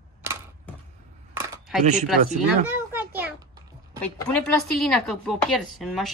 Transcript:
Hai, pune și plastilina. Păi pune plastilina, că o pierzi în mașină.